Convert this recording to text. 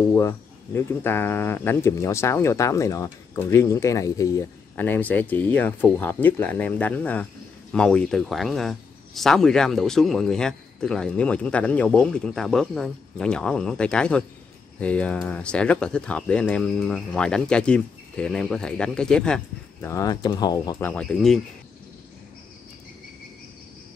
Nếu chúng ta đánh chùm nhỏ 6, nhỏ 8 này nọ. Còn riêng những cây này thì anh em sẽ chỉ phù hợp nhất là anh em đánh mồi từ khoảng 60 gram đổ xuống mọi người ha. Tức là nếu mà chúng ta đánh nho 4 thì chúng ta bóp nó nhỏ nhỏ bằng ngón tay cái thôi, thì sẽ rất là thích hợp để anh em ngoài đánh cha chim thì anh em có thể đánh cá chép ha. Đó, trong hồ hoặc là ngoài tự nhiên.